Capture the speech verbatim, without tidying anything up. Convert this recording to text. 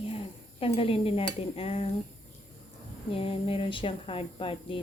Yan. Tanggalin din natin ang yan, meron siyang hard part dito.